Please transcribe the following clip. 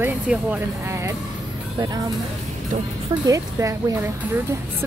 I didn't see a whole lot in the ad, but don't forget that we have 100